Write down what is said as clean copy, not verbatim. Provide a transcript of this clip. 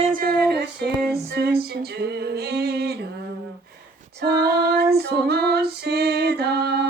죄를 씻으신 주 이름 찬송합시다.